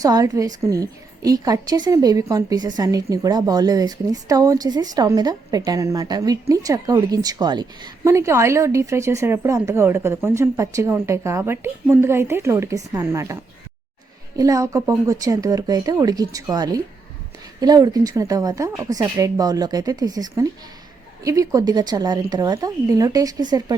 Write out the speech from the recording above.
Salt వేసుకుని ఈ cut చేసిన baby corn pieces అన్నిటిని కూడా బౌల్లో వేసుకుని స్టవ్ ఆన్ చేసి స్టవ్ మీద పెట్టానమాట. వీటిని చక్కగా ఉడికించుకోవాలి. మనకి ఆయిల్లో డీప్ ఫ్రై చేసేటప్పుడు అంతగా ఉడకదు, కొంచెం పచ్చిగా ఉంటాయి కాబట్టి ముందుగా అయితే ఇట్లా ఉడికిస్తున్నాను అనమాట. ఇలా ఒక పొంగు వచ్చేంత వరకు అయితే ఉడికించుకోవాలి. ఇలా ఉడికించుకున్న తర్వాత ఒక సపరేట్ బౌల్లోకి అయితే తీసేసుకొని ఇవి కొద్దిగా చల్లారిన తర్వాత దీనిలో టేస్ట్కి సరిపడా.